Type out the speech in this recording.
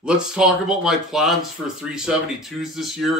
Let's talk about my plans for 372s this year.